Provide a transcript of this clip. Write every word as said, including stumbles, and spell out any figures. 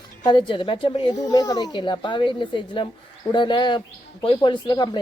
கதைச்சது. மற்றபடி எதுவுமே கதைக்கல. அப்பாவே என்ன செஞ்சினோம், உடனே போய் போலீஸில் கம்ப்ளைண்ட்.